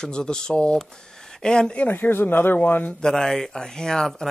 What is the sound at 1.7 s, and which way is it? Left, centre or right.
Speech, left.